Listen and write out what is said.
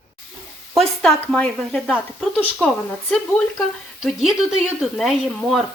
Ось так має виглядати протушкована цибулька, тоді додаю до неї моркву.